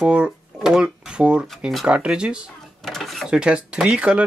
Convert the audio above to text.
For all four ink cartridges. So it has three color.